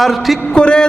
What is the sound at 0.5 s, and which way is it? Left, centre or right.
Speech, centre.